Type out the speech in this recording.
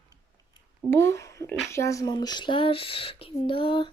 Bu yazmamışlar. Kimde?